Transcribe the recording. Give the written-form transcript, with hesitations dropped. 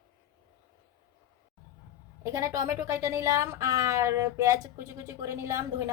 এখানে টমেটো কাইটা নিলাম আর পেঁয়াজ কুচি কুচি করে নিলাম, ধনিয়া।